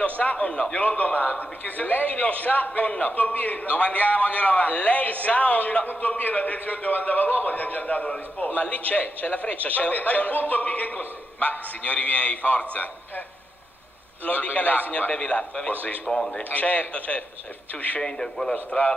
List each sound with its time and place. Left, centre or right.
0.2 s a man's voice: left
0.5 s a man's voice: left
0.7 s a man's voice: left
14.2 s a man's voice: left
16.1 s a man's voice: centre
16.4 s a man's voice: left
18.0 s a man's voice: centre